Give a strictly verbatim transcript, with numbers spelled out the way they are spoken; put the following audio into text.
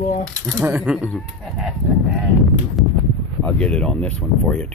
I'll get it on this one for you.